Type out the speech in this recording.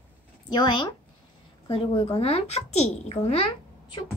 여행, 그리고 이거는 파티, 이거는